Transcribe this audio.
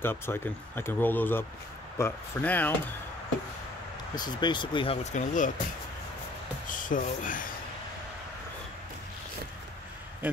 Up so I can roll those up. But for now, this is basically how it's going to look. So, and